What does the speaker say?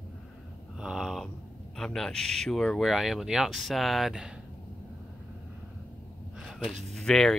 I'm not sure where I am on the outside, but it's very,